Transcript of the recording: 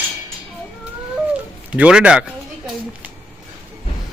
জোরে ডাক।